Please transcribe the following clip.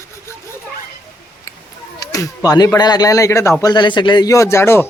पाणी पडायला लागलाय ना इकडे, धावपल झाले सगळे. यो जाडो.